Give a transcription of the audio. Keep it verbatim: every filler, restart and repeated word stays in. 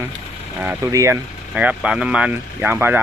อ่าทุเรียนนะครับปาล์มน้ำมันยางพารา